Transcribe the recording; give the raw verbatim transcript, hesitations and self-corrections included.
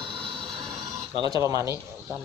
มันก็จะประมาณนี้